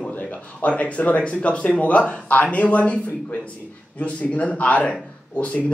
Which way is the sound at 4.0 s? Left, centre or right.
Left.